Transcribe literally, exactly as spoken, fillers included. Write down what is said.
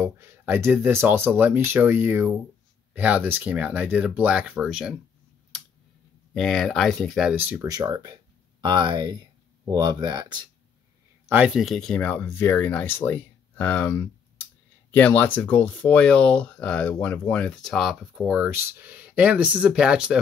I did this also. Let me show you how this came out. And I did a black version. And I think that is super sharp. I love that. I think it came out very nicely. Um, again, lots of gold foil, uh, one of one at the top, of course. And this is a patch that